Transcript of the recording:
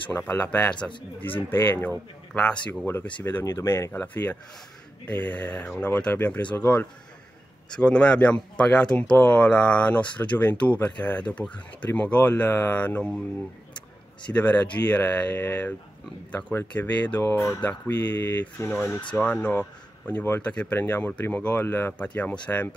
Su una palla persa, disimpegno, classico, quello che si vede ogni domenica alla fine. E una volta che abbiamo preso il gol, secondo me abbiamo pagato un po' la nostra gioventù, perché dopo il primo gol non si deve reagire e da quel che vedo da qui fino a inizio anno, ogni volta che prendiamo il primo gol patiamo sempre.